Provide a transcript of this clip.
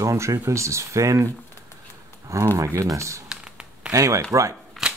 Stormtroopers, there's Finn. Oh my goodness. Anyway, right.